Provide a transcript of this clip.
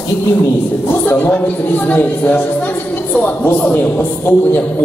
Скільки в місяць становить різниця 16 500. Ні, в поступленнях?